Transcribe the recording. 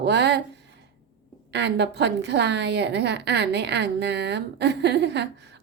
ว่า อ่านแบบผ่อนคลายอะนะคะ อ่านในอ่างน้ำนะคะ